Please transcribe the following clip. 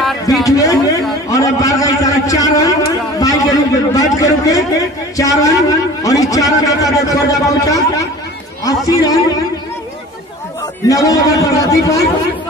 बीच हुए और अंपायर का इशारा 4 रन बैट के रूप में 4 रन और इस 4 रन के साथ स्कोर जा पहुंचा 80 रन 9 ओवर प्रगति पर।